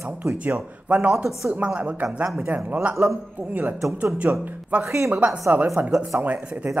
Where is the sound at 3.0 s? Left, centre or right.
Right.